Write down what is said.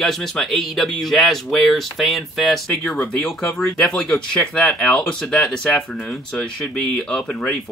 Guys missed my AEW Jazwares Fan Fest figure reveal coverage. Definitely go check that out. Posted that this afternoon, so it should be up and ready for